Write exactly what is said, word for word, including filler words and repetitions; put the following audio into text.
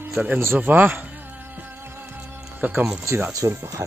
Kan en zova ka kam chinah chuan pakhat.